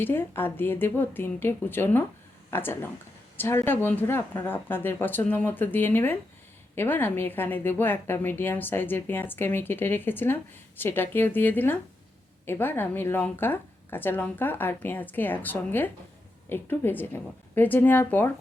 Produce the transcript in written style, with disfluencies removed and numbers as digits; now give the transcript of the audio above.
জিরে আর দিয়ে দেব 3টে কুচনো কাঁচা লঙ্কা। ঝালটা বন্ধুরা আপনারা আপনাদের পছন্দ মতো দিয়ে নেবেন। এবার আমি এখানে দেব একটা মিডিয়াম সাইজের পেঁয়াজকে আমি কেটে রেখেছিলাম, সেটাকেও দিয়ে দিলাম। এবার আমি লঙ্কা, কাঁচা লঙ্কা আর পেঁয়াজকে একসঙ্গে একটু ভেজে নেব। ভেজে নেওয়ার পর।